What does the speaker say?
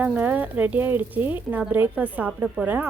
அங்கே ரெடி ஆகிடுச்சி. நான் பிரேக்ஃபாஸ்ட் சாப்பிட போகிறேன்.